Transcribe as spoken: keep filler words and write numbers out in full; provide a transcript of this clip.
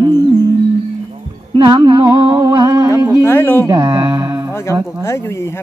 Nam mô A Di Đà Phật. Cuộc thế gì?